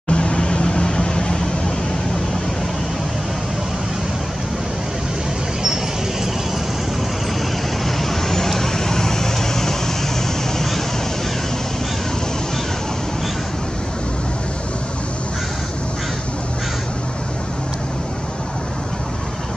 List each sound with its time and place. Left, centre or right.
0.1 s vehicle: left
7.8 s vehicle: centre